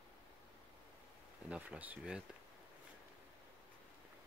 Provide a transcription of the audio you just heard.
هنا في la Suède.